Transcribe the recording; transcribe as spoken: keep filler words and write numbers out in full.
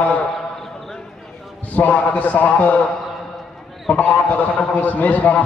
स्वागत के साथ तमाम दर्शकों को इस मेजबान।